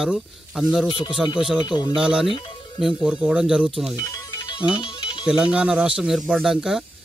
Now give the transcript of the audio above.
అందరూ సుఖ సంతోషాలతో ఉండాలని మేము కోరుకోవడం జరుగుతున్నది. తెలంగాణ రాష్ట్రం ఏర్పడ్డాక.